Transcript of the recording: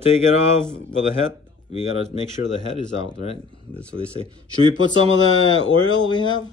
Take it off with the head. We got to make sure the head is out, right? That's what they say. Should we put some of the oil we have?